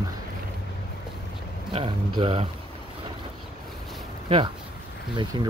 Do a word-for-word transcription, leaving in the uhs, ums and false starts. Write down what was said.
And uh, yeah, making